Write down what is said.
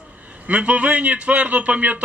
Ми повинні твердо пам'ятати.